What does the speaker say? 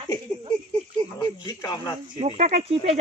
কি কামড়াচ্ছে? মুখটাকে চিপে।